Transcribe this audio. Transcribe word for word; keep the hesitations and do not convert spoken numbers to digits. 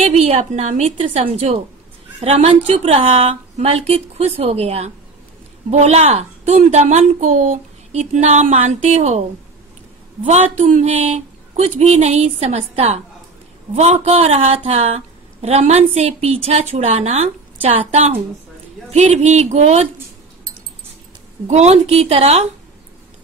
भी अपना मित्र समझो। रमन चुप रहा। मलकीत खुश हो गया, बोला, तुम दमन को इतना मानते हो, वह तुम्हें कुछ भी नहीं समझता। वह कह रहा था, रमन से पीछा छुड़ाना चाहता हूँ, फिर भी गोद गोंद की तरह।